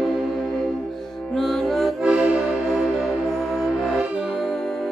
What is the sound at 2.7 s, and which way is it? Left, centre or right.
Music, centre.